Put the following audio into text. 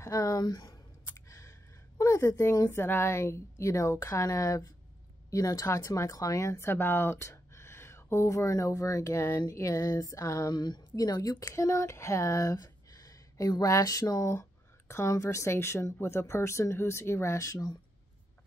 One of the things that I, kind of, talk to my clients about over and over again is, you cannot have a rational conversation with a person who's irrational.